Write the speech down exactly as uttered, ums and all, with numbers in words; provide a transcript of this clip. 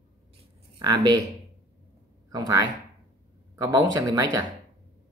a bê không phải có bốn xăng ti mét à.